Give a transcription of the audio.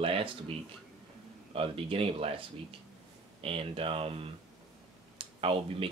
Last week, the beginning of last week, and I will be making.